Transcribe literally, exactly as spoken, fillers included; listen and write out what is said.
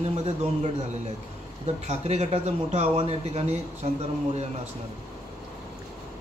मध्ये दोन गट झालेले आहेत. तर ठाकरे गटाचं मोठं आव्हान या ठिकाणी शांताराम मोरे यांना असणार आहे.